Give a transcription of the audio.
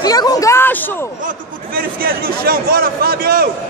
Fica com gancho! Bota o cotovelo esquerdo no chão, bora, Fábio!